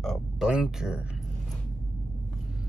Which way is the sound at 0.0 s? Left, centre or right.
Centre.